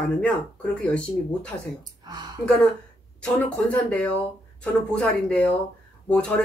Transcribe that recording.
않으면 그렇게 열심히 못 하세요. 그러니까는 저는 권사인데요. 저는 보살인데요. 뭐 저는.